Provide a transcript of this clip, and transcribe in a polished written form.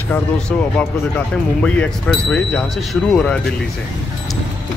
नमस्कार दोस्तों, अब आपको दिखाते हैं मुंबई एक्सप्रेसवे जहां से शुरू हो रहा है दिल्ली से।